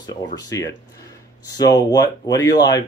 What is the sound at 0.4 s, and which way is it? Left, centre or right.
Speech, centre.